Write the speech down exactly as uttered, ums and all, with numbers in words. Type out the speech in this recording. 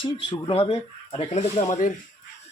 শুকনো হবে। আর এখানে দেখুন আমাদের।